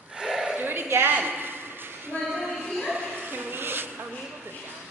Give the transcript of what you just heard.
Do it again. You want to do it again? Are we able to download?